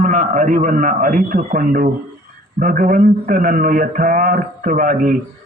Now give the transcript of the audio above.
ಅರಿವನ್ನು ಅರಿತುಕೊಂಡು ಭಗವಂತನನ್ನು ಯಥಾರ್ಥವಾಗಿ.